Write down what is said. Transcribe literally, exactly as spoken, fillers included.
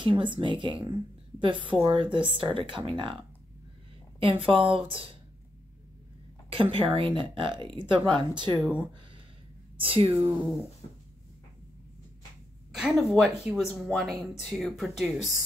King was making before this started coming out involved comparing uh, the run to to kind of what he was wanting to produce.